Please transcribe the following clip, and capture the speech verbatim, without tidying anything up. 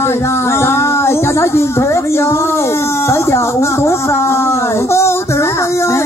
Rồi, cho nó viên thuốc vô. Tới giờ uống thuốc rồi. Ô Tiểu My ơi.